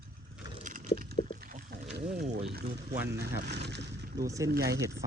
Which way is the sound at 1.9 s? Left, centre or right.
Right.